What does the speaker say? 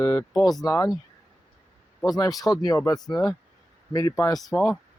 Poznań, Poznań Wschodni obecny, mieli Państwo.